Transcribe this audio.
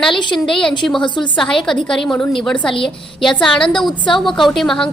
प्रणाली शिंदे यांची महसूल सहाय्यक अधिकारी म्हणून निवड झाली आहे. याचा आनंद उत्सव व कवठे.